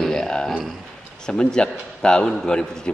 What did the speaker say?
Semenjak tahun 2017.